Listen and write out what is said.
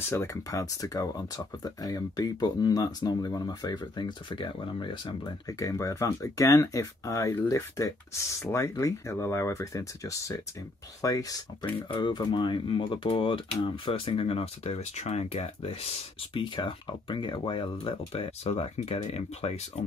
Silicone pads to go on top of the A and B button. That's normally one of my favourite things to forget when I'm reassembling a Gameboy Advance. Again, if I lift it slightly, it'll allow everything to just sit in place. I'll bring over my motherboard. First thing I'm going to have to do is try and get this speaker. I'll bring it away a little bit so that I can get it in place.